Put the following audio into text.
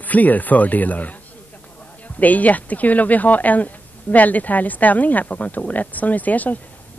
Fler fördelar. Det är jättekul och vi har en väldigt härlig stämning här på kontoret. Som ni ser så